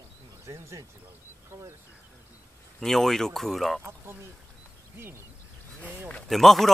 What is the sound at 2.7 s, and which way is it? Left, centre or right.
Speech, centre.